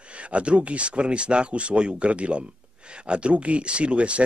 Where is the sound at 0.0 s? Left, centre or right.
Right.